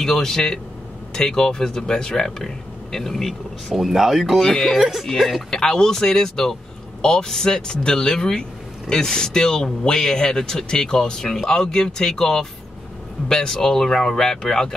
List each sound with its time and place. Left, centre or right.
0.0 s speech: centre
3.7 s speech: centre
5.5 s speech: centre